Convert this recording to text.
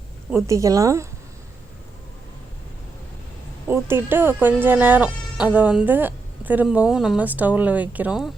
ஊற்றிக்கலாம். ஊற்றிட்டு கொஞ்ச நேரம் அதை வந்து திரும்பவும் நம்ம ஸ்டவ்வில் வைக்கிறோம்.